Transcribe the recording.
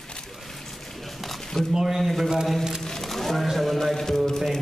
Good morning, everybody. First, I would like to thank